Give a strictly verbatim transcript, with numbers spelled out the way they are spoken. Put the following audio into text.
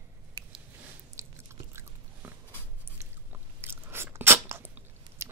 (no speech)